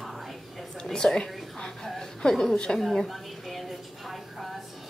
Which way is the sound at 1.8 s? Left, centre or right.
Centre.